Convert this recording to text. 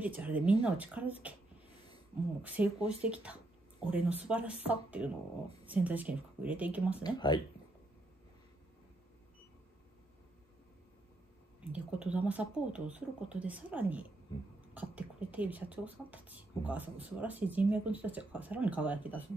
リチュアルでみんなを力づけ、もう成功してきた俺の素晴らしさっていうのを潜在意識に深く入れていきますね。はい。で、言霊サポートをすることでさらに買ってくれている社長さんたち、お母さんの素晴らしい人脈の人たちがさらに輝き出す。